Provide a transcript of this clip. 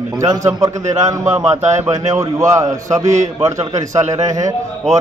जनसंपर्क दौरान माताएं, बहनें और युवा सभी बढ़ चढ़कर हिस्सा ले रहे हैं और।